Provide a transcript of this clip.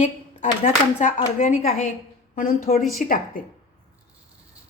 एक अर्धा चमचा ऑर्गॅनिक आहे म्हणून थोडीशी टाकते.